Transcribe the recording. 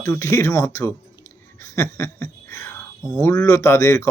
টুটির মতো মূল্য তাদের।